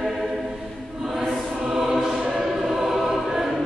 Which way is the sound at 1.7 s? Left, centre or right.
Centre.